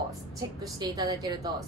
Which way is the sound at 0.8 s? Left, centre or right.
Centre.